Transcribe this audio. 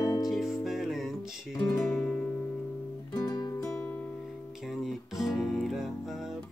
Diferente que aniquila.